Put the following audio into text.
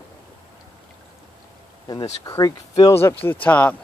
And this creek fills up to the top.